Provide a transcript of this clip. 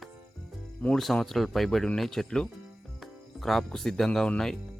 3 సంవత్సరాలు పైబడి ఉన్నాయి చెట్లు, క్రాప్కు సిద్ధంగా ఉన్నాయి.